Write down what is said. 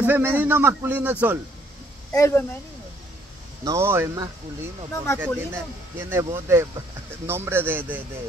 ¿Femenino o masculino el sol? Es femenino. No, es masculino. No, porque masculino. Tiene voz de nombre de.